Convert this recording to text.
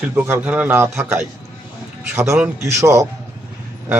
শিল্প কারখানা না থাকায় সাধারণ কৃষক।